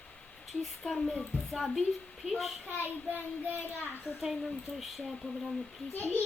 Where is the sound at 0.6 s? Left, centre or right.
Centre.